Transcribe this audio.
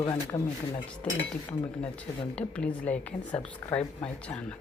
కనుక మీకు నచ్చితే, ఈ టిప్ మీకు నచ్చేది ఉంటే please like and subscribe my channel.